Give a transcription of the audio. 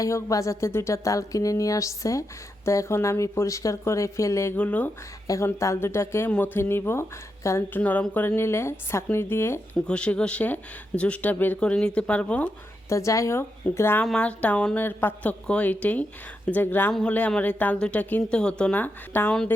যাই হোক, বাজারতে দুইটা তাল কিনে নিয়ে আসছে। তো এখন আমি পরিষ্কার করে ফেলে এগুলো এখন তাল দুটাকে মথে নিব, কারণ একটু নরম করে নিলে ছাঁকনি দিয়ে ঘষে ঘষে জুসটা বের করে নিতে পারবো। তো যাই হোক, গ্রাম আর টাউনের পার্থক্য এটাই যে গ্রাম হলে আমার এই তাল দুইটা কিনতে হতো না, টাউন।